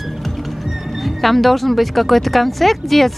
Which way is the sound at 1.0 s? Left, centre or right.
Centre.